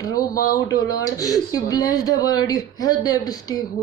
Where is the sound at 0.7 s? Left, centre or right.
Centre.